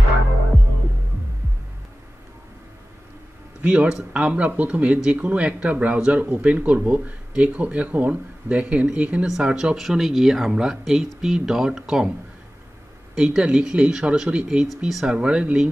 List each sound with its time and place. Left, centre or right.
3.6 s speech: centre
13.1 s speech: centre